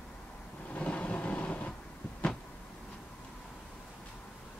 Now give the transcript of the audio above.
(no speech)